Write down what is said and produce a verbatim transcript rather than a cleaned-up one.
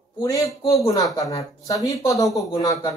पूरे को गुना करना है, सभी पदों को गुना करना।